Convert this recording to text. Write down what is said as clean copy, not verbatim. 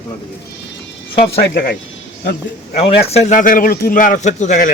সব সাইড দেখাই। এখন এক সাইড না দেখালে বলে তুমি আর সাইড তো দেখালে।